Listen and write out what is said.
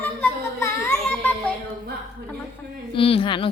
หาน้อง